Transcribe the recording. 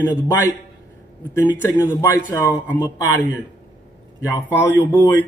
Another bite. But then me taking another bite, y'all, I'm up out of here. Y'all follow your boy.